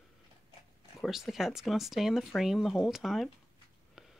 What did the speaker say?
Of course, the cat's going to stay in the frame the whole time.